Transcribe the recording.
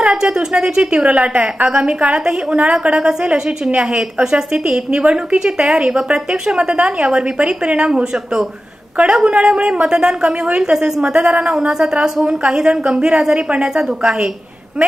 राज्यात उष्णतेची तीव्र लाट आहे. आगामी काळातही उन्हाळा कडक असेल अशी चिन्हे आहेत. अशा स्थितीत निवडणुकीची तयारी व प्रत्यक्ष मतदान यावर विपरीत परिणाम होऊ शकतो. कडक उन्हाळ्यामुळे मतदान कमी होईल, तसेच मतदारांना उन्हाचा त्रास होऊन काही जण गंभीर आजारी पडण्याचा धोका आहे.